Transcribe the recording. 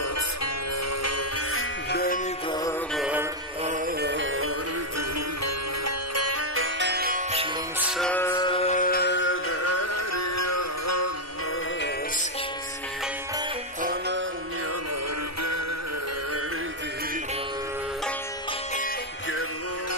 Beni dağlar ardına. Kimseler yanmaz ki, anam yanar derdime. Gel.